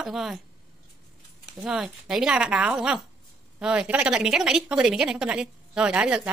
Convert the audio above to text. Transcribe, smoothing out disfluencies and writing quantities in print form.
Đúng rồi. Đúng rồi. Đấy mới là bạn báo đúng không? Rồi, thì con lại cầm lại cái miếng ghép lúc nãy đi. Con vừa để miếng ghép này, con cầm lại đi. Rồi, đấy bây giờ.